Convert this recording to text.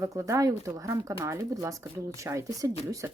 Викладаю у телеграм-каналі, будь ласка, долучайтеся, ділюся.